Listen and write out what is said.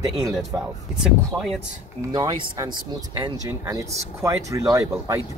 the inlet valve. It's a quiet, nice and smooth engine, and it's quite reliable. I